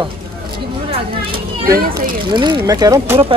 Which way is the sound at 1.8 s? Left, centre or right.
Right.